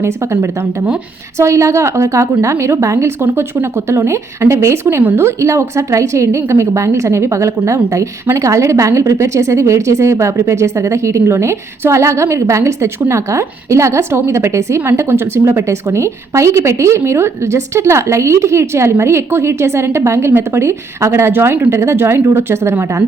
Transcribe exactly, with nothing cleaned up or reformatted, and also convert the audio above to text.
అనేసి పక్కన పెడతా ఉంటాము. సో ఇలాగా కాకుండా మీరు బ్యాంగిల్స్ కొనుక్కొచ్చుకున్న కొత్తలోనే, అంటే వేసుకునే ముందు ఇలా ఒకసారి ట్రై చేయండి. ఇంకా మీకు బ్యాంగిల్స్ అనేవి పగలకుండా ఉంటాయి. మనకి already bangle prepare చేసేది వేడి చేసే ప్రిపేర్ చేస్తారు కదా హీటింగ్లోనే. సో అలాగా మీరు బ్యాంగిల్స్ తెచ్చుకున్నాక ఇలాగా స్టవ్ మీద పెట్టేసి మంట కొంచెం సిమ్లో పెట్టేసుకొని పైకి పెట్టి మీరు జస్ట్ ఇట్లా లైట్ హీట్ చేయాలి. మరి ఎక్కువ హీట్ చేశారంటే బ్యాంగిల్ మెత్తపడి అక్కడ జాయింట్ ఉంటుంది కదా, జాయింట్ ఊడొచ్చేస్తుంది అనమాట.